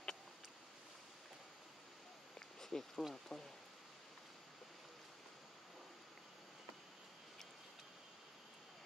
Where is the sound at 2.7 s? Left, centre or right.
Centre.